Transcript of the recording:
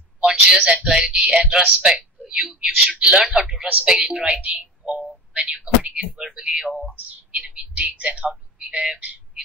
Conscious and clarity and respect. You should learn how to respect in writing or when you communicate verbally or in meetings, and how to behave.